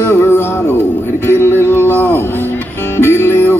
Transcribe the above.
Silverado, had to get a little lost, get a little.